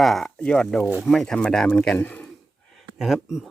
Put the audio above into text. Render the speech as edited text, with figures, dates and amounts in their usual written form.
ยอดโดไม่ธรรมดาเหมือนกัน นะครับ